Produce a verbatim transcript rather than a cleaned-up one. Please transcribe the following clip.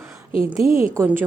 ఇది కొంచెం.